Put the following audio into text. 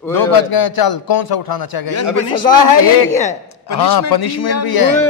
2 बज गए, चल कौन सा उठाना चाहिए? अभी सजा है ये नहीं है? हाँ पनिशमेंट भी है।